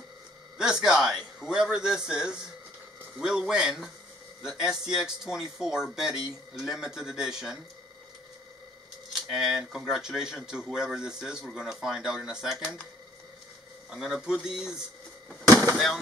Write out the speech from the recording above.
This guy, whoever this is, will win the SCX24 Betty limited edition. And congratulations to whoever this is. We're going to find out in a second. I'm going to put these down.